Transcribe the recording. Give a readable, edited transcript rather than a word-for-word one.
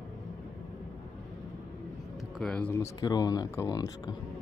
Такая замаскированная колоночка.